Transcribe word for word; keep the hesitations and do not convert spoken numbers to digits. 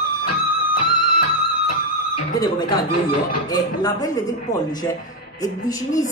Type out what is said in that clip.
Vedete come taglio io? E la pelle del pollice è vicinissima.